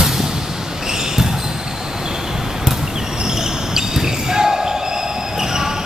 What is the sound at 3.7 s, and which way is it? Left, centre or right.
Basketball bounce, centre.